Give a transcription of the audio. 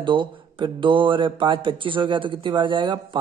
2, फिर 2 और 5 25 हो गया, तो कितनी बार जाएगा?